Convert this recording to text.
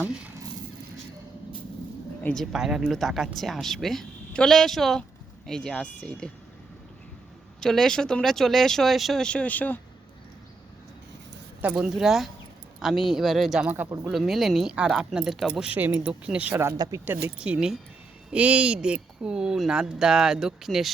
এই যে পায়রাগুলো তাকাচ্ছে, আসবে, চলে এসো। এই যে আসছে, এই যে চলে এসো, তোমরা চলে এসো, এসো এসো এসো। তা বন্ধুরা, আমি এবারে জামা কাপড়গুলো মেলে নিই, আর আপনাদেরকে অবশ্যই আমি দক্ষিণেশ্বর আদ্যাপীঠটা দেখিয়ে নিই। এই দেখুন আদ্যা দক্ষিণেশ্বর।